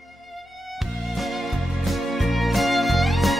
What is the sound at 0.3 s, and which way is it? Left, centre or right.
Music, centre.